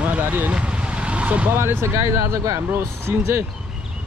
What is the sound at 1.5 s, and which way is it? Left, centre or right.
Speech, right.